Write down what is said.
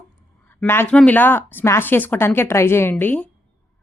Maximum ఇలా smash చేసుకోవడానికే try చేయండి.